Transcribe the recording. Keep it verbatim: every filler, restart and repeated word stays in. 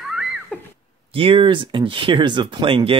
Years and years of playing games.